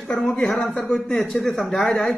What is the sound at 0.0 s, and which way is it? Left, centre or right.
A man's voice, centre.